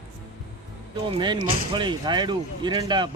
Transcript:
તો મેઇન મગફળી, રાયડું, ઈરંડા.